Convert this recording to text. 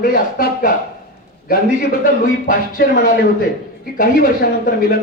असतात का? गांधीजीबद्दल Louis Pasteur म्हणाले होते की काही वर्षानंतर मिलन.